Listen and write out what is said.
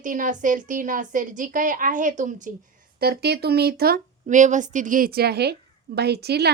3 असेल, 3 असेल, जी काही आहे तुमची, तर ते तुम्ही इथं व्यवस्थित घ्यायची आहे बाहीची.